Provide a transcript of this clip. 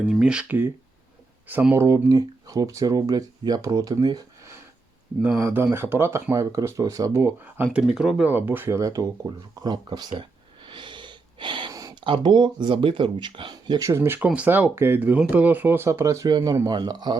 Мішки саморобні, хлопці роблять, я проти них. На даних апаратах має використовуватися або антимікробіал, або фіолетового кольору. Крапка, все. Або забита ручка. Якщо з мішком все окей, двигун пилососа працює нормально, а